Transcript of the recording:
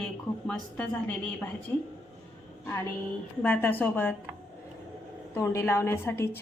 खूप मस्त झालेली भाजी आणि भातासोबत तोंडी लावण्यासाठी.